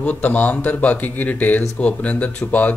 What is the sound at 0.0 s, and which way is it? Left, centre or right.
Speech, left.